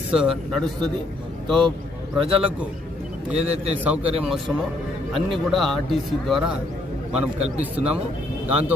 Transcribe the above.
నడుస్తుంది. సో ప్రజలకు ఏదైతే సౌకర్యం అవసరమో అన్నీ కూడా ఆర్టీసీ ద్వారా మనం కల్పిస్తున్నాము. దాంతో.